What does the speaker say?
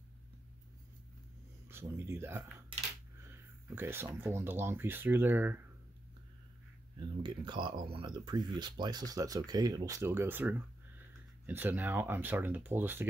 So let me do that. Okay, so I'm pulling the long piece through there, and I'm getting caught on one of the previous splices. That's okay, it'll still go through. And so now I'm starting to pull this together.